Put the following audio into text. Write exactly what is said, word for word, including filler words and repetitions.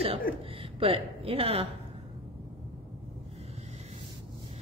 Up. But yeah.